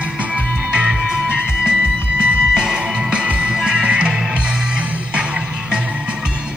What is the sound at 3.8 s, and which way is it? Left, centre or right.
Music, right.